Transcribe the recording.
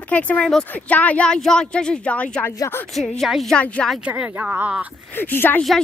Cakes and rainbows. Yeah, yeah, yeah, yeah, yeah, yeah, yeah, yeah, yeah, yeah, yeah, yeah, yeah, yeah.